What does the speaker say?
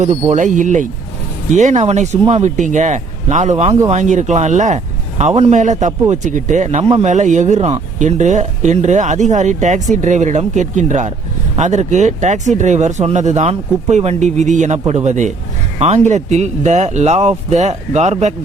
போல இல்லை. ஏன் அவனை சும்மா விட்டீங்க? 4 வாங்கு வாங்கியிருக்கலாம்ல. அவன் மேல தப்பு வச்சுக்கிட்டு நம்ம மேல எகுறான் என்று அதிகாரி டாக்ஸி டிரைவரிடம் கேட்கின்றார். அதற்கு டாக்ஸி டிரைவர் சொன்னதுதான் குப்பை வண்டி விதி எனப்படுவது. ஆங்கிலத்தில் the law of the garbage.